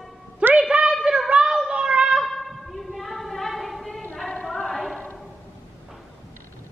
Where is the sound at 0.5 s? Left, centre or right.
Centre.